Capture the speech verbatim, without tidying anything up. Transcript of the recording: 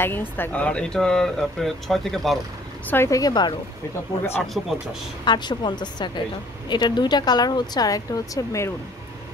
Leggings থাকবে। আর এটা আপনার ছয় থেকে বারো। ছয় থেকে বারো। এটা পড়বে আটশো পঞ্চাশ। আটশো পঞ্চাশ টাকা এটা। এটার দুইটা কালার হচ্ছে, আর একটা হচ্ছে মেরুন।